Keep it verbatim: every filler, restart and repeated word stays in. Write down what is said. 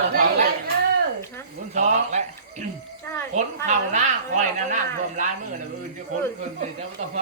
บุญสอง ขนเข่าหน้าคอยนะหน้าท่วมลายมือนะอื่นจะขนคนเดี๋ยวต้อง